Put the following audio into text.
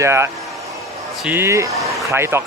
จะ ชี้ใครต่อ